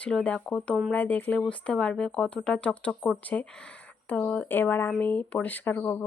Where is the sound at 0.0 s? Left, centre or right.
Centre.